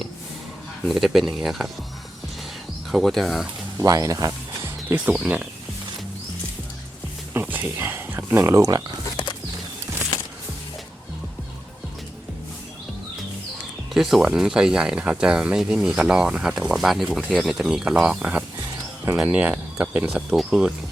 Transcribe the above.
มันก็จะเป็นอย่างนี้ครับ เขาก็จะไวนะครับ ที่สวนเนี่ย โอเคครับหนึ่งลูกละ ที่สวนไทรใหญ่นะครับ จะไม่ได้มีกระรอกนะครับ แต่ว่าบ้านที่กรุงเทพเนี่ยจะมีกระรอกนะครับ ดังนั้นเนี่ยก็เป็นศัตรูพืช